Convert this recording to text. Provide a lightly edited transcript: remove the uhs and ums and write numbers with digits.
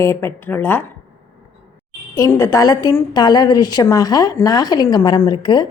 பெயர் பெற்றுள்ளார். இந்த தலத்தின் தல விருட்சமாக நாகலிங்க மரம் இருக்குது.